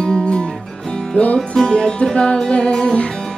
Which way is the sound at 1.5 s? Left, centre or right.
Left.